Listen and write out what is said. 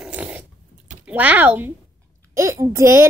Wow. It did.